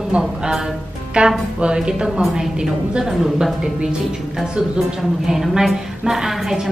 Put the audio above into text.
Màu cam với cái tông màu này thì nó cũng rất là nổi bật để quý chị chúng ta sử dụng trong mùa hè năm nay. Mã A200.